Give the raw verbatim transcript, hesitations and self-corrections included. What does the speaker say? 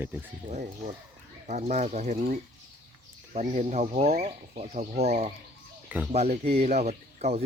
จังซี่ โอ้ยงวดผ่านมาก็เห็น ฝันเห็นเฒ่าพ่อเฒ่าพ่อ ครับ บ้านเลขที่แล้วก็เก้า